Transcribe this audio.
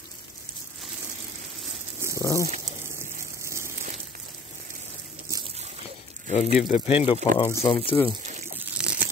Well, I'll give the Pendo palm some too.